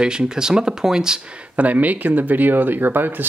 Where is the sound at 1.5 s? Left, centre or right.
Right.